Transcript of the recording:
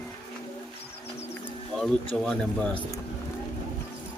ಬಾಳು ಚವಾಣ್ ಎಂಬ.